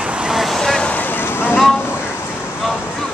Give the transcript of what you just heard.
You are said you know where to go to.